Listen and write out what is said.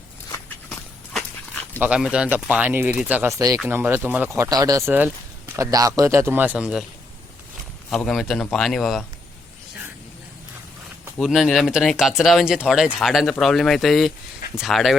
बघा मित्रांनो, आता पाणी विहिरीचा कसं एक नंबर आहे. तुम्हाला खोटा वाटत असेल पण दाखवता तुम्हाला समजेल. हा बघा मित्रांनो, पाणी बघा पूर्ण निळा. मित्रांनो, हे कचरा म्हणजे थोडा झाडांचा प्रॉब्लेम आहे, तरी झाडा.